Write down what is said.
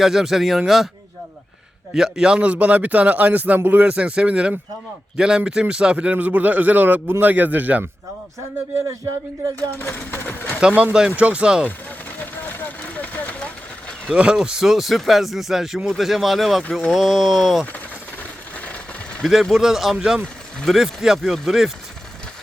Geleceğim senin yanına. İnşallah. Yalnız bana bir tane aynısından buluversen sevinirim. Tamam. Gelen bütün misafirlerimizi burada özel olarak bunlar gezdireceğim. Tamam. Sen de bir el eşya bindireceğim de bindireceğim. Tamam dayım, çok sağ ol. Süpersin sen. Şu muhteşem hale bak bir. Oo. Bir de burada amcam drift yapıyor. Drift.